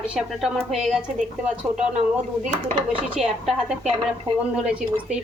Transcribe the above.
পাটিসাপটাটা আমার হয়ে গেছে, দেখতে পাচ্ছ, ওটাও নামাবো। দুদিকে দুটো বসেছি, একটা হাতে ক্যামেরা ফোন ধরেছি, বুঝতেই।